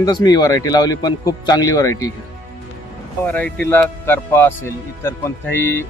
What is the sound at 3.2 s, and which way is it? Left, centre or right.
A man's voice, centre.